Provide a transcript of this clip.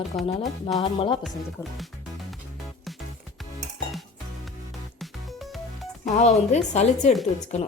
இருக்கும். அதனால் நார்மலாக பிசைஞ்சுக்கணும். மாவை வந்து சலிச்சு எடுத்து வச்சுக்கணும்.